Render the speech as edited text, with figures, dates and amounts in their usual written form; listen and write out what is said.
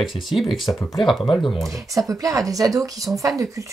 Accessible et que ça peut plaire à pas mal de monde. Ça peut plaire à des ados qui sont fans de culture.